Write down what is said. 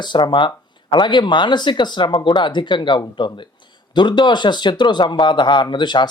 శ్రమ అలాగే మానసిక శ్రమ కూడా అధికంగా ఉంటుంది. దుర్దోష శత్రు సంవాద అన్నది శాస్త్రం.